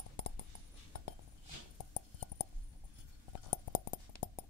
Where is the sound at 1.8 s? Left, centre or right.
Left.